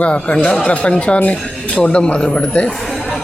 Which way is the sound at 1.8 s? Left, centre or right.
Left.